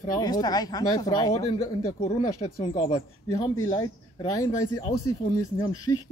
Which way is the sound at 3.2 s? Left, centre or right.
Centre.